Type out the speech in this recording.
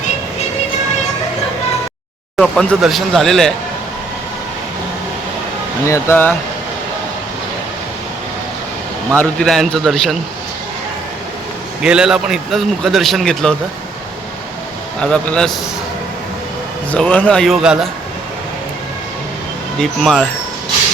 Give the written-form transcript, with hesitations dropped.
बाप्पांचं दर्शन झालेलं आहे आणि आता मारुतीरायांचं दर्शन. गेल्याला आपण इथनंच मुखदर्शन घेतलं होतं. आज आपल्याला जवळ योग आला. दीपमाळ.